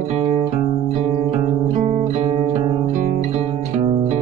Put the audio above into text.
(no speech)